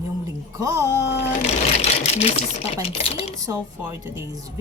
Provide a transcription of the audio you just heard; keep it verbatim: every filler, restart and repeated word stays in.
Inyong lingkod, Missus Papansin. So for today's